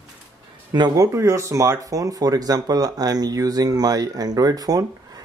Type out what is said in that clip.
Now go to your smartphone. For example, I'm using my Android phone.